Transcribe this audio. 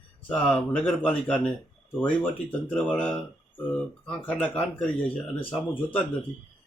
નગરપાલિકાને, તો વહીવટી તંત્રવાળા આંખ આડા કાન કરી જાય છે અને સામું જોતા જ નથી.